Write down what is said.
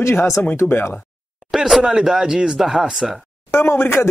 De raça muito bela. Personalidades da raça. Amam brincadeiras.